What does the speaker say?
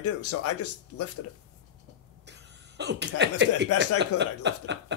Do? So I just lifted it. Okay. I lifted it as best I could. I lifted it.